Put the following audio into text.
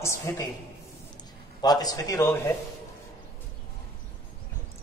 स्फीति, वातस्फीति रोग है।